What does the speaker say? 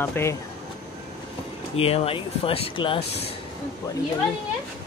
यहाँ पे ये हमारी फर्स्ट क्लास वाली। ये वाली है।